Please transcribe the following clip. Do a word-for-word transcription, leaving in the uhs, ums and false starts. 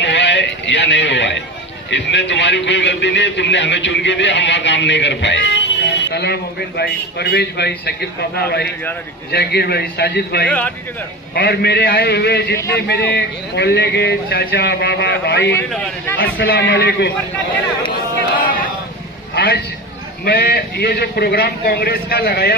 हुआ है या नहीं हुआ है, इसमें तुम्हारी कोई गलती नहीं है। तुमने हमें चुन के दिया, हम वहाँ काम नहीं कर पाए। तला मोबिन भाई, परवेज भाई, शकील बाबा भाई, जहांगीर भाई, साजिद भाई और मेरे आए हुए जितने मेरे मोहल्ले के चाचा, बाबा, भाई, अस्सलाम वालेकुम। आज मैं ये जो प्रोग्राम कांग्रेस का लगाया।